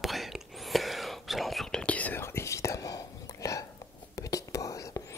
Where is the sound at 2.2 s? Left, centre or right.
Left.